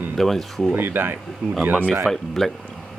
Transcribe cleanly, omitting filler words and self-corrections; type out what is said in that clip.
That one is full of Pre-dyed, mummified black.